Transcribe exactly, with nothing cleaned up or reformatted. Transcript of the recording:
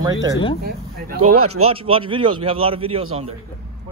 Right there. Yeah. Go watch, watch, watch videos. We have a lot of videos on there.